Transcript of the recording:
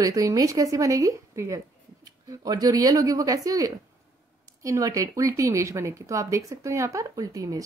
तो इमेज कैसी बनेगी? रियल। और जो रियल होगी वो कैसी होगी? इन्वर्टेड, उल्टी इमेज बनेगी। तो आप देख सकते हो यहाँ पर उल्टी इमेज।